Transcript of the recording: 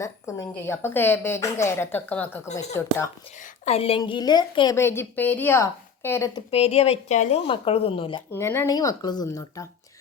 തിന്നും ചെയ്യും. അപ്പോൾ കേബേജും ക്യാരറ്റൊക്കെ മക്കൾക്ക് പറ്റും കേട്ടോ. അല്ലെങ്കിൽ കേബേജ് ഉപ്പേരിയോ ക്യാരറ്റ് ഉപ്പേരിയോ വെച്ചാൽ മക്കൾ തിന്നൂല. ഇങ്ങനെയാണെങ്കിൽ മക്കൾ തിന്നും കേട്ടോ.